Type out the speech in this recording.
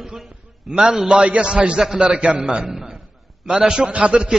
Man loyga sajda qilar ekanman. Mana shu Qadr.